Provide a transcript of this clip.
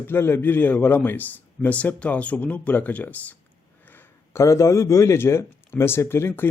Mezheplerle bir yere varamayız. Mezhep taassubunu bırakacağız. Karadavi böylece mezheplerin